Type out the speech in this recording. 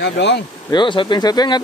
Siap dong. Yuk setting-setting.